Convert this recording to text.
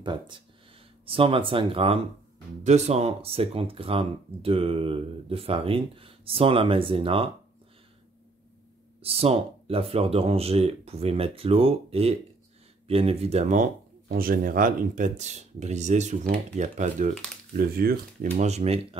Pâte 125 grammes, 250 grammes de farine, sans la maïzena, sans la fleur d'oranger, vous pouvez mettre l'eau et bien évidemment, en général, une pâte brisée, souvent, il n'y a pas de levure, mais moi, je mets.